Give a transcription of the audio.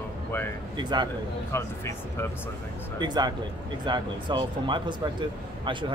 Way. Exactly. It kind of defeats the purpose, I think. So. Exactly. So from my perspective, I should